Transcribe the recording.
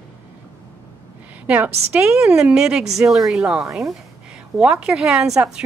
Now, stay in the mid-axillary line. Walk your hands up through.